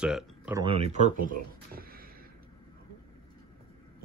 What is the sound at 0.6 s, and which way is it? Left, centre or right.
Speech, centre.